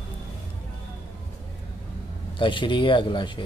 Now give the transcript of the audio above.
तशरीह अगला शेर।